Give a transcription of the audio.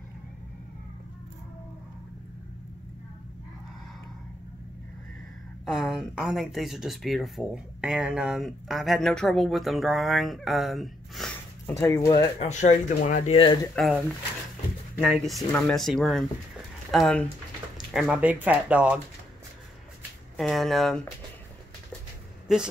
I think these are just beautiful, and I've had no trouble with them drying. I'll tell you what, I'll show you the one I did. Now you can see my messy room, and my big fat dog. And this